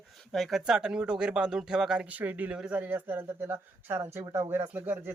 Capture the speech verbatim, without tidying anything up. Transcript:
एक चाटण वीट वगैरे बांधून ठेवा, कारण की शेळी डिलिव्हरी झालेली असल्यानंतर त्याला क्षारांच्या विटा वगैरे असणं गरजेचं.